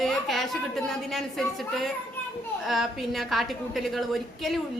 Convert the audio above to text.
Cash കിട്ടുന്നതിനനുസരിച്ചിട്ട് പിന്നെ കാട്ടിക്കൂട്ടലുകൾ ഒരിക്കലും.